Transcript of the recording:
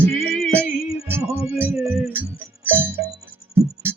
কি হবে?